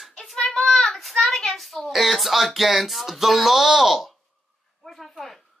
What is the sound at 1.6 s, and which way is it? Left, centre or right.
Speech, centre.